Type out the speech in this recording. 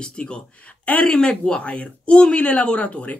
Harry Maguire, umile lavoratore.